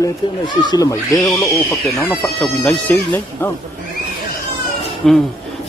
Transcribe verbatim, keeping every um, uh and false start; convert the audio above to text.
Le pei ona e silasila mai, lea o lo o faapena ona faatauina ai sei nei. Ah. Mm.